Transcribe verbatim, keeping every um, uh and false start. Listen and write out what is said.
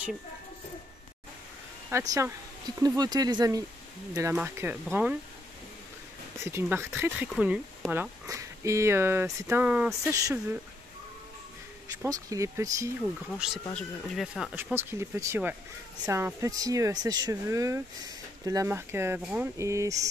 Ah tiens, petite nouveauté les amis, de la marque Braun. C'est une marque très très connue, voilà. Et euh, c'est un sèche-cheveux. Je pense qu'il est petit ou grand, je sais pas, je vais, je vais faire. Je pense qu'il est petit, ouais. C'est un petit euh, sèche-cheveux de la marque Braun et